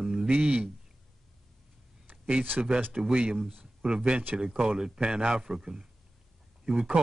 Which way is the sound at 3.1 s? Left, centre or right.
Right.